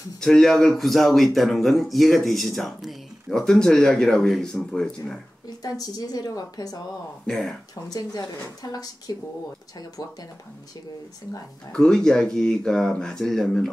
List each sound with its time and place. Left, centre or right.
0.2 s speech: centre
5.6 s a woman's voice: left
7.2 s speech: centre
7.9 s a woman's voice: left
11.7 s speech: centre